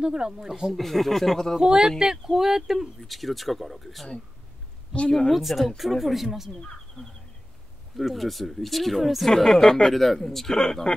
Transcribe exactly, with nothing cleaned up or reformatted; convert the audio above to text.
のぐらい重いです。本当に女性の方だとこうやってこうやっていちキロ近くあるわけでしょ。はい、あの持つとプルプルしますもん。プルプルする。いちキロ。プルプルする。それはダンベルだよね。いちキロのダンベル。